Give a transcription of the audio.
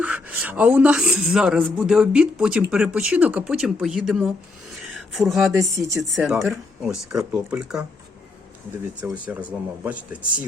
А у нас зараз буде обід, потім перепочинок, а потім поїдемо в Хургада Сіті Центр. Так, ось картопелька. Дивіться, ось я розламав, бачите, ці.